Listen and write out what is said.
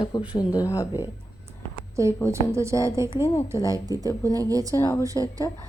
খুব সুন্দর হবে। তো এই পর্যন্ত যারা দেখলেন, একটা লাইক দিতে ভুলে গিয়েছেন, অবশ্যই একটা।